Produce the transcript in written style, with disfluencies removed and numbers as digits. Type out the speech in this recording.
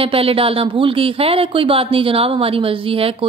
पहले डालना भूल गई, खैर है कोई बात नहीं जनाब, हमारी मर्जी है। कोई।